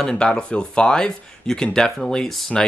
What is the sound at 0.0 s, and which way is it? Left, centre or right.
Speech, centre.